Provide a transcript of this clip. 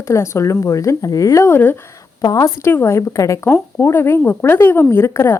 சொல்லும் பொழுது நல்ல ஒரு பாசிட்டிவ் வைப் கிடைக்கும். கூடவே உங்கள் குலதெய்வம் இருக்கிற